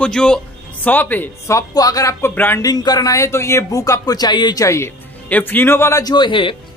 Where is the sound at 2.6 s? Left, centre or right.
Left.